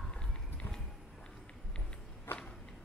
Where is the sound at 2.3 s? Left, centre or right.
Left.